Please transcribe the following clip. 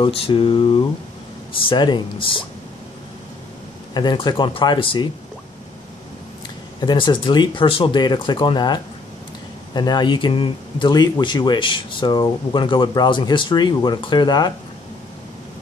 To settings and then click on privacy, and then it says delete personal data. Click on that, and now you can delete what you wish. So we're going to go with browsing history. We're going to clear that.